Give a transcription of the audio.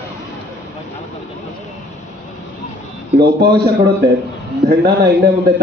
ಈಗ ಉಪವಾಸ ಕೊಡುತ್ತೆ, ದಂಡನ ಹಿಂದೆ ಮುಂದೆ.